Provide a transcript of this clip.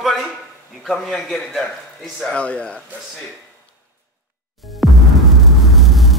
You come here and get it done. ASAP. Hell yeah. That's it.